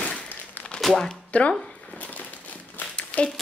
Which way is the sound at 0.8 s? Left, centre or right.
Centre.